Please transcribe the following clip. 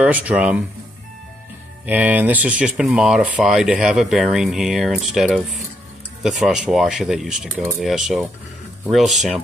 First drum, and this has just been modified to have a bearing here instead of the thrust washer that used to go there. So real simple.